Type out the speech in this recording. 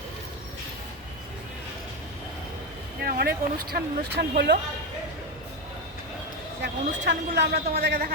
এখানে অনেক অনুষ্ঠান হলো। দেখ অনুষ্ঠানগুলো আমরা তোমাদেরকে দেখা।